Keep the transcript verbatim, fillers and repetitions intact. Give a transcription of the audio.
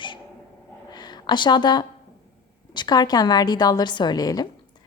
Aşağıda çıkarken verdiği dalları söyleyelim.